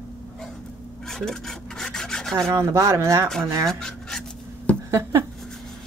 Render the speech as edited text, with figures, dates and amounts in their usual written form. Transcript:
Got it on the bottom of that one there.